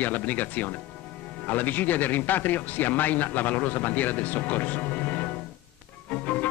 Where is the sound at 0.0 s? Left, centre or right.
Left.